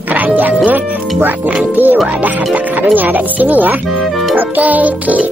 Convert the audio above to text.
Keranjangnya buat nanti wadah harta karun yang ada di sini ya. Oke,